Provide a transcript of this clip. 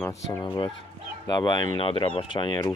Na co nawet. Dawałem im na odrobaczanie.